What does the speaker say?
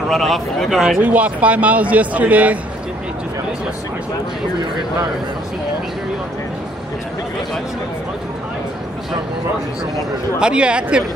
Run off. We walked 5 miles yesterday. How do you activate?